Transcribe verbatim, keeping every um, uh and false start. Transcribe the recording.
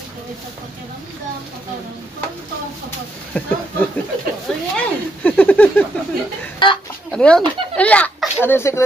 Sa pakiramdam, pakiramdam, Ano yan? Wala. Ano yung secret?